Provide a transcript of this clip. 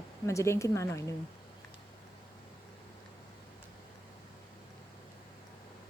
มันจะเด้งขึ้นมาหน่อยนึง